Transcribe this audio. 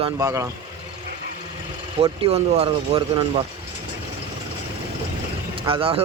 பார்க்கலாம். பொட்டி வந்து வரதை பொறுத்து நண்பா. அதாவது.